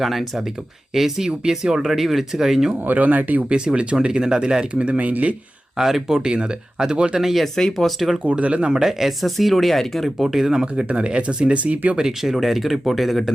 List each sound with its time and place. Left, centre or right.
0.0 s speech: centre
1.3 s speech: centre
2.8 s speech: right
3.5 s speech: right
5.7 s speech: centre
6.2 s speech: right
7.2 s speech: centre
7.4 s speech: centre
8.2 s speech: right
8.8 s speech: centre
10.2 s speech: centre
10.8 s speech: right
11.9 s speech: centre